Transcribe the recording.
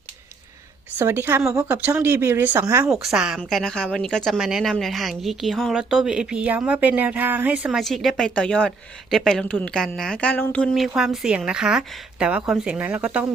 สวัสดีค่ะ มาพบกับช่อง DB r 2563 กันนะคะ วันนี้ก็จะมาแนะนำแนวทางยี่กี่ห้องลอตโต้ VIP ย้ำว่าเป็นแนวทางให้สมาชิกได้ไปต่อยอดได้ไปลงทุนกันนะ การลงทุนมีความเสี่ยงนะคะ แต่ว่าความเสี่ยงนั้นเราก็ต้อง